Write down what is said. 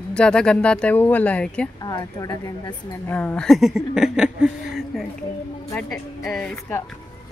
ज़्यादा गंदा आता है वो वाला है क्या? हाँ, थोड़ा गंदा स्मेल है। हाँ। बट इसका।